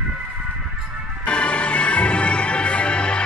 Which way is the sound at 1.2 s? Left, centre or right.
Left.